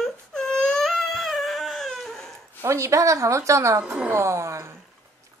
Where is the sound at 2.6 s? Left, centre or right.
Right.